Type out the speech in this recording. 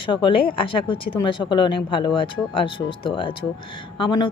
সকলে? আশা করছি তোমরা সকলে অনেক ভালো আছো আর সুস্থ আছো। আমার।